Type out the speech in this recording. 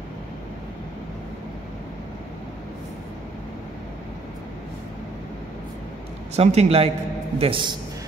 Something like this.